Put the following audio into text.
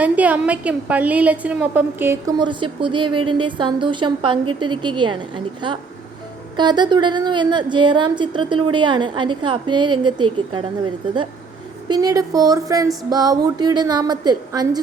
തന്റെ അമ്മയ്ക്കും പള്ളിയിലച്ഛനുമൊപ്പം കേക്ക് മുറിച്ച് പുതിയ വീടിന്റെ സന്തോഷം പങ്കിട്ടിരിക്കുകയാണ് അനിഖ. കഥ തുടരുന്നു എന്ന ജയറാം ചിത്രത്തിലൂടെയാണ് അനിഖ അഭിനയ രംഗത്തേക്ക് കടന്നു വരുന്നത്. പിന്നീട് ഫോർ ഫ്രണ്ട്സ്, ബാവൂട്ടിയുടെ നാമത്തിൽ, 5.